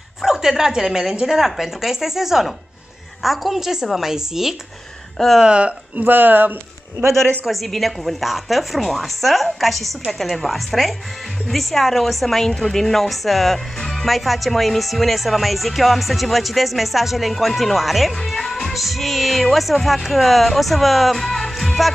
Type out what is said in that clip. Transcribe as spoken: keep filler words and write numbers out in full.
Fructe, dragele mele, în general, pentru că este sezonul. Acum, ce să vă mai zic? Uh, vă, vă doresc o zi binecuvântată, frumoasă, ca și sufletele voastre. Diseară o să mai intru din nou să mai facem o emisiune, să vă mai zic. Eu am să vă citesc mesajele în continuare și o să vă fac, o să vă fac